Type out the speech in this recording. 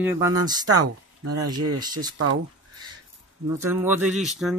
Banan stał. Na razie jeszcze spał. No ten młody liść, no.